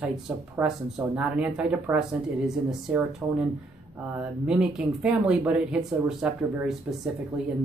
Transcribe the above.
Suppressant. So not an antidepressant. It is in the serotonin mimicking family, but it hits a receptor very specifically in